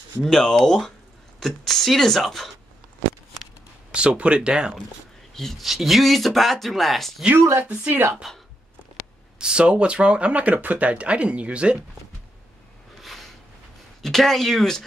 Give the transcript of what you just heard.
No. The seat is up. So put it down. You used the bathroom last. You left the seat up. So what's wrong? I'm not going to put that. I didn't use it. You can't use